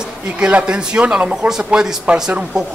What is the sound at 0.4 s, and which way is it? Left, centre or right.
Speech, right.